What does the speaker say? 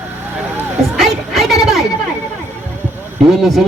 ಐದನೇ ಬಾಲ್. ಈ ಒಂದು.